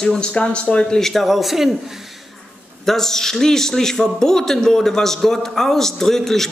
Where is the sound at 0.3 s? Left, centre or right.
Left.